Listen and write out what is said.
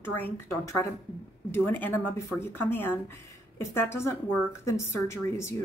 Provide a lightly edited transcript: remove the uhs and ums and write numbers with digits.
Drink, don't try to do an enema before you come in. If that doesn't work, then surgery is